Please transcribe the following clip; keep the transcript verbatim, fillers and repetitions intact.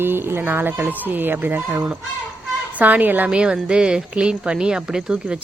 இல்லை நாளை கழிச்சு அப்படி தான் கழுவணும். சாணி எல்லாமே வந்து க்ளீன் பண்ணி அப்படியே தூக்கி வச்சு.